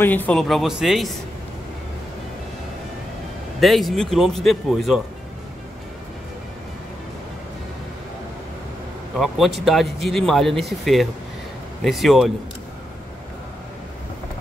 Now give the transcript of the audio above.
A gente falou pra vocês, 10 mil quilômetros depois, ó. Ó a quantidade de limalha nesse ferro, nesse óleo.